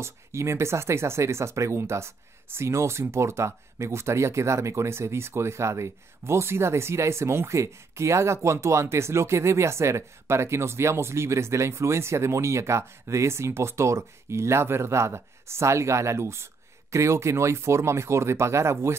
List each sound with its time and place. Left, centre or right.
0.0 s speech: right